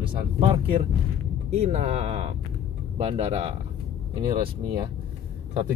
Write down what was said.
Tulisan parkir INAP bandara. Ini resmi ya. 1